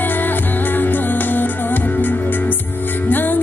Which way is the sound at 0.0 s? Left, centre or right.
Left.